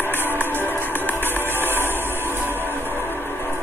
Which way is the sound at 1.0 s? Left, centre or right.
Left.